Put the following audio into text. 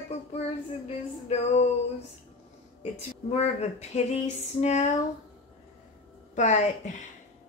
Poopers in his nose. It's more of a pity snow, but.